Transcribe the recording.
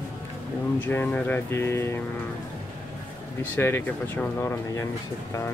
È un genere di serie che facevano loro negli anni 70.